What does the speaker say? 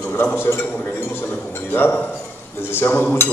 Logramos ser como organismos en la comunidad. Les deseamos mucho.